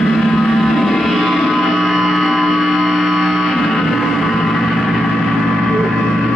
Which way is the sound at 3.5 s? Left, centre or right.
Centre.